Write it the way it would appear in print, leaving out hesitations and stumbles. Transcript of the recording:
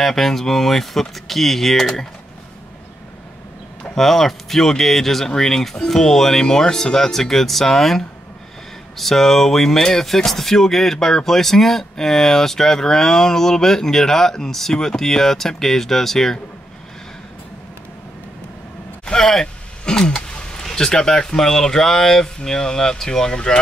Happens when we flip the key here. Well, our fuel gauge isn't reading full anymore, so that's a good sign. So we may have fixed the fuel gauge by replacing it, and let's drive it around a little bit and get it hot and see what the temp gauge does here. All right, just got back from my little drive, you know, not too long of a drive.